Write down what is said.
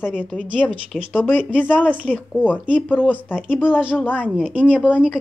Советую, девочки, чтобы вязалось легко и просто, и было желание, и не было никаких.